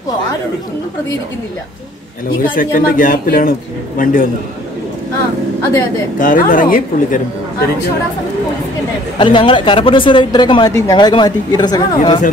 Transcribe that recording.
ആരും ഒന്നും പ്രതികരിക്കുന്നില്ല. അല്ല, ഒരു സെക്കൻഡ് ഗ്യാപ്പിലാണ് വണ്ടി വന്നത്. അതെ അതെ, കാറിൽ ഇറങ്ങി പുള്ളിക്കാരൻ പോകും. അല്ല, ഞങ്ങളെ കറുപ്പ് ഡ്രസ്സ് ഇട്ടൊക്കെ മാറ്റി, ഞങ്ങളൊക്കെ മാറ്റി ഈ ഡ്രസ്സൊക്കെ.